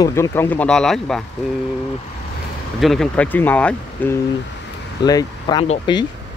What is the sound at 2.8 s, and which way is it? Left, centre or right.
Speech, centre.